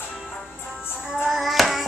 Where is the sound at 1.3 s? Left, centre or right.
Centre.